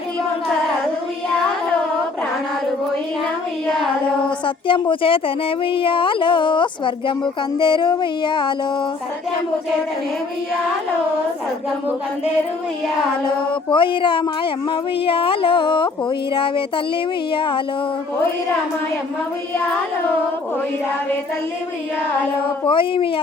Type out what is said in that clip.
వంకరాదు ఉయ్యాలో, ప్రాణాలు పోయినా ఉయ్యాలో. సత్యంబు చేతనే ఉయ్యాలో, స్వర్గంబు కందేరు ఉయ్యాలో. సత్యము చేతనే ఉయ్యాలో, స్వర్గము కందేరు ఉయ్యాలో. పోయిరా మాయమ్మ ఉయ్యాలో, పోయిరావే తల్లి ఉయ్యాలో. పోయిరా మాయమ్మ ఉయ్యాలో, పోయిరావే తల్లి ఉయ్యాలో. పోయి మీ.